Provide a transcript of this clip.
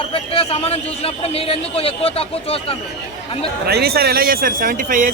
Perfect గా సమానం చూసినప్పుడు మీరు ఎందుకు ఎక్కువ తక్కువ చూస్తారు? రజనీ సార్ ఎలా చేశారు? 75.